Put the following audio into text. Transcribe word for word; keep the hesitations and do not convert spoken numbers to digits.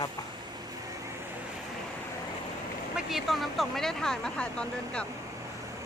เมื่อกี้ตรงน้ำตกไม่ได้ถ่ายมาถ่ายตอนเดินกลับ